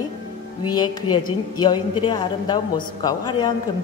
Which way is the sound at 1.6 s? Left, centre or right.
Centre.